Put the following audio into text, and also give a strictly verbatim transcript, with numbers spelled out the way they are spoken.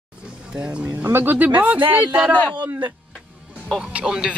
Damn you. Ja, men gå tillbaks lite då! Någon! Och om du